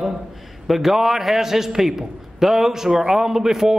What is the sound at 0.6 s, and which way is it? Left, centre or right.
A man's voice, centre.